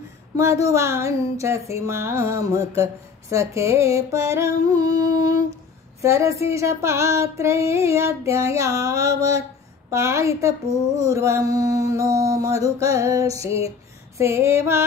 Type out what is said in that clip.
मधुवाञ्छसि मामक सखे परं. सरसिजपात्रे अद्य यावत् पायितपूर्वं नो मधुकर्षित् सेवा.